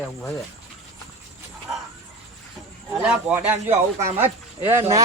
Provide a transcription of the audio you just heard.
અલ્યા બોડામ જો આવું કામ જ. એ ના.